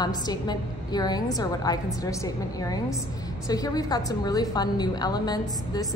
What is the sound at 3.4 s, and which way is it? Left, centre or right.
A woman's voice, centre.